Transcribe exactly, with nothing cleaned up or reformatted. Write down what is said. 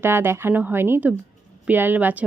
দেখানো হয়নি। তো বিড়ালের বাচ্চা।